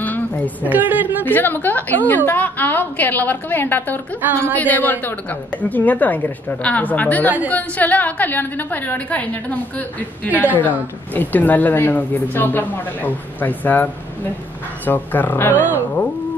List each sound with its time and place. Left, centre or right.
0.0 s a sound: left
0.6 s a woman's voice: right
1.2 s a woman's voice: left
4.2 s a woman's voice: right
4.6 s a woman's voice: left
14.9 s a woman's voice: left
15.5 s a woman's voice: right